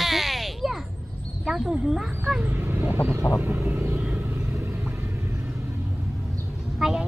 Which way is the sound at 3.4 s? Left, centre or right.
Right.